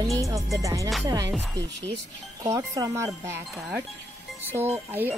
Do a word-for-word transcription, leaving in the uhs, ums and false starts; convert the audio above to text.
Of the dinosaur ant species caught from our backyard. So I.